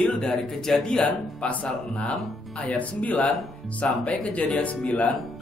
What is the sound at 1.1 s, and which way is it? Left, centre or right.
Speech, left.